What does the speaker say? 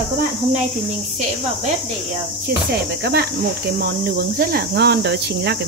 Các bạn, hôm nay thì mình sẽ vào bếp để chia sẻ với các bạn một cái món nướng rất là ngon, đó chính là cái